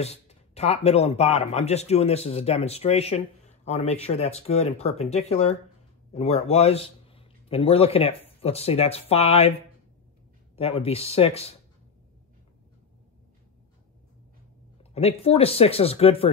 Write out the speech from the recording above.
Top, middle, and bottom. I'm just doing this as a demonstration. I want to make sure that's good and perpendicular and where it was. And we're looking at, let's see, that's 5. That would be 6. I think 4 to 6 is good for